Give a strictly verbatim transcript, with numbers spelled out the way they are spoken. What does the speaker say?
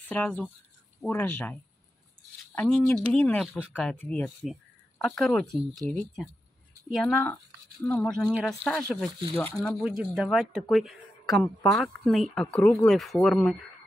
Сразу урожай. Они не длинные пускают ветви, а коротенькие, видите? И она, ну, можно не рассаживать ее, она будет давать такой компактной, округлой формы.